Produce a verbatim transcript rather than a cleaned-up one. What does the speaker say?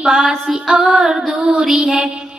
पास और दूरी है।